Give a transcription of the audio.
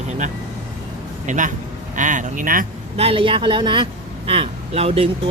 เห็นไหม เห็นป่ะ ตรงนี้นะ ได้ระยะเขาแล้วนะ เราดึงตัว